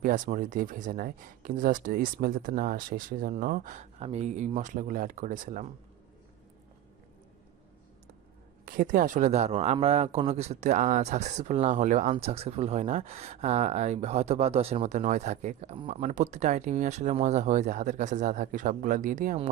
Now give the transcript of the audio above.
পেঁয়াজ মরিচ দিয়ে ভেজে নেয়, কিন্তু জাস্ট স্মেল যাতে না আসে সেজন্য আমি এই মশলাগুলো অ্যাড করেছিলাম। খেতে আসলে দারুণ। আমরা কোনো কিছুতে সাকসেসফুল না হলেও আনসাকসেসফুল হয় না, হয়তো বা 10-এর মধ্যে 9 থাকে। মানে প্রত্যেকটা আইটেমই আসলে মজা হয়ে যায়, হাতের কাছে যা থাকে সবগুলো দিয়ে দিয়ে।